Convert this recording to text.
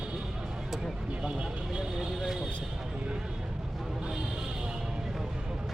কোথায়? বাংলাদেশ।